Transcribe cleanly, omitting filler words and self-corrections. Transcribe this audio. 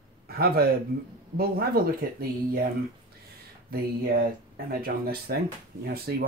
We'll have a look at the image on this thing. You know, see